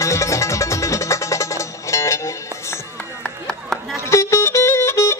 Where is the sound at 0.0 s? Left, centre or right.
Left.